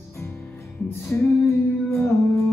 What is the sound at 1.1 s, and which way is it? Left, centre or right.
Music, left.